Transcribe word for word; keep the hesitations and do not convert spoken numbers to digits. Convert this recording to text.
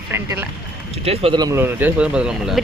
ஃப்ரண்ட்டில். Taste பார்த்தலாம்ல, taste பார்த்தா பார்த்தலாம்ல.